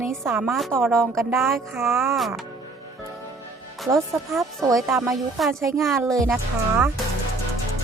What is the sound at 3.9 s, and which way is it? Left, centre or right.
A woman's voice, centre.